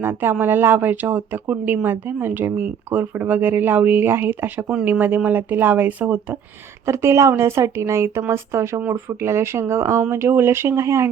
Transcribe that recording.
ना, त्या मला लावायच्या होत्या कुंडीमध्ये. म्हणजे मी कोरफड वगैरे लावलेली आहेत, अशा कुंडीमध्ये मला ते लावायचं होतं. तर ते लावण्यासाठी ना इथं मस्त अशा मोड फुटलेल्या शेंगा, म्हणजे ओल्या शेंगा हे.